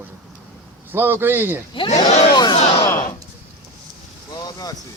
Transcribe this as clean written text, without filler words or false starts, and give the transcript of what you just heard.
Слава Україні! Слава нації!